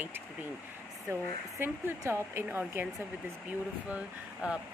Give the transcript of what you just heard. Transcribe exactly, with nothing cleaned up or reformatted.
Green. So simple top in organza with this beautiful uh,